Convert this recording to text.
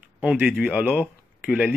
On déduit alors que la